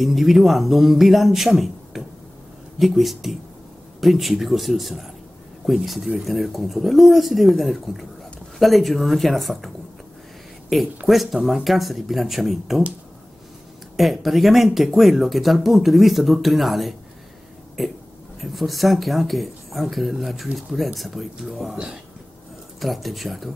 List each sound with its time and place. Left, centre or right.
0.0 s speech: centre
10.7 s speech: centre
13.9 s speech: centre
22.8 s speech: centre